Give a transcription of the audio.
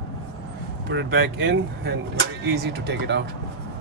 Put it back in, and very easy to take it out.